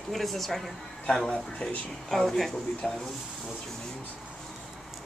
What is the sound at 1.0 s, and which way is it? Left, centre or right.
Speech, centre.